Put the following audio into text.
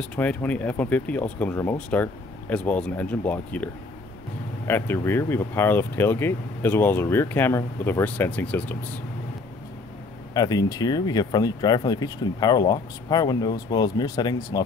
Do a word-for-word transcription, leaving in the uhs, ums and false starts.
This twenty twenty F one fifty also comes with a remote start, as well as an engine block heater. At the rear, we have a power lift tailgate, as well as a rear camera with reverse sensing systems. At the interior, we have friendly driver-friendly features including power locks, power windows, as well as mirror settings and lots